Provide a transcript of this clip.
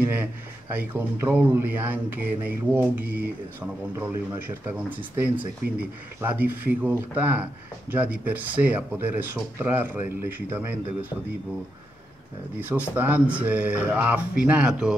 Ai controlli anche nei luoghi, sono controlli di una certa consistenza e quindi la difficoltà già di per sé a poter sottrarre illecitamente questo tipo di sostanze ha affinato.